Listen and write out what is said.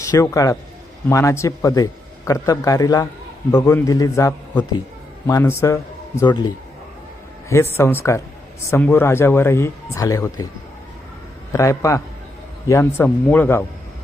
शिवकाळात मानाची पदे कर्तबगारीला बघून दिली जात होती. माणसं जोडली. हेच संस्कार शंभूराजावरही झाले होते. रायप्पा यांचं मूळ गाव.